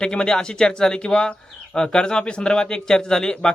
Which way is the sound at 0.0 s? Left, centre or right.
Left.